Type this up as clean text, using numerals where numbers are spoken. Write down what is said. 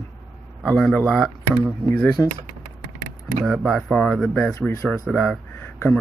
I learned a lot from musicians, but by far the best resource that I've come